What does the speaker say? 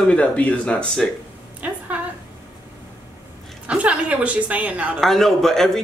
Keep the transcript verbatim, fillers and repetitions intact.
Tell me that beat is not sick. It's hot. I'm trying to hear what she's saying now, though. I know, but every